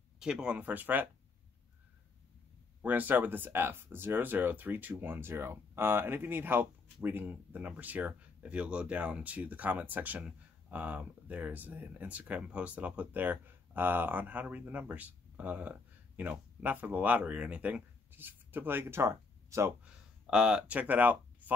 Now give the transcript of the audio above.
Capo on the first fret. We're going to start with this F, 0 0 3 2 1 0. And if you need help reading the numbers here, if you'll go down to the comment section, there's an Instagram post that I'll put there on how to read the numbers. You know, not for the lottery or anything, just to play guitar. So check that out.